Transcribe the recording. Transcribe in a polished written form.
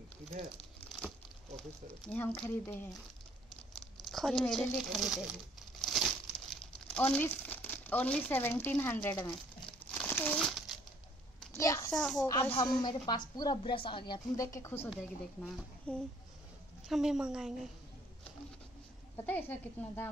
इधर ऑफिस तरफ। ये हम खरीदे हैं, ये मेरे लिए खरीदे हैं। ओनली 1700 में। कैसा होगा? अब हम मेरे पास पूरा ब्रश आ गया, तुम देख के खुश हो जाएगी, देखना। हम भी मंगाएंगे। पता है इसका कितना दाम?